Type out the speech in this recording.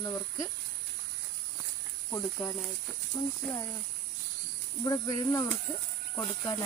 കൊടുക്കാനായിട്ട്, മനസ്സിലായോ? ഇവിടെ വരുന്നവർക്ക് കൊടുക്കാനായിട്ട്.